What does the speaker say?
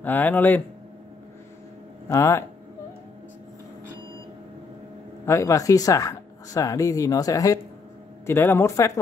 Đấy, nó lên. Đấy. Đấy, và khi xả đi thì nó sẽ hết. Thì đấy là MOSFET.